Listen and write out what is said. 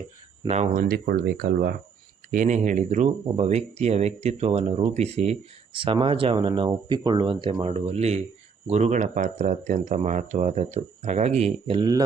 ನಾವು ಹೊಂದಿಕೊಳ್ಬೇಕಲ್ವಾ? ಏನೇ ಹೇಳಿದರೂ ಒಬ್ಬ ವ್ಯಕ್ತಿಯ ವ್ಯಕ್ತಿತ್ವವನ್ನು ರೂಪಿಸಿ ಸಮಾಜ ಅವನನ್ನು ಒಪ್ಪಿಕೊಳ್ಳುವಂತೆ ಮಾಡುವಲ್ಲಿ ಗುರುಗಳ ಪಾತ್ರ ಅತ್ಯಂತ ಮಹತ್ವವಾದದ್ದು. ಹಾಗಾಗಿ ಎಲ್ಲ.